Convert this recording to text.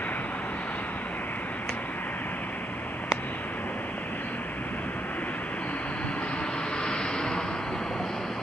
(no speech)